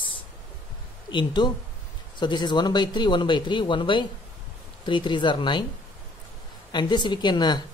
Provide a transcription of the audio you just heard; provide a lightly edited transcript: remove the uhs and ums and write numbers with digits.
Into, so this is 1 by 3, 1 by 3, 1 by 3 3s are 9, and this we can